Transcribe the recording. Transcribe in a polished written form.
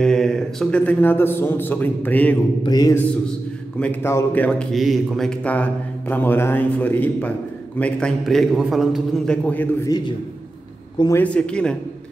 Sobre determinado assunto, sobre emprego, preços, como é que tá o aluguel aqui, como é que tá para morar em Floripa, como é que tá emprego. Eu vou falando tudo no decorrer do vídeo, como esse aqui, né?